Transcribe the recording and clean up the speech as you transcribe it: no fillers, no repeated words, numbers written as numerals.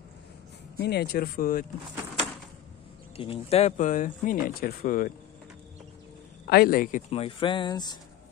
Miniature food. Dining table, miniature food. I like it, my friends.